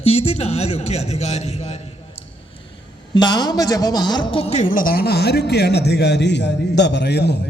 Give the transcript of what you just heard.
ഇതിനാരൊക്കെ അധികാരി? നാമജപം ആർക്കൊക്കെയുള്ളതാണ്? ആരൊക്കെയാണ് അധികാരി? എന്താ പറയുന്നു?